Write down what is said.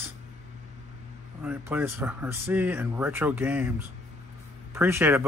All right, place RC and retro games. Appreciate it.